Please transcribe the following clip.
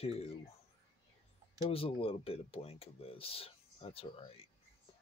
There was a little bit of blank of this. That's alright.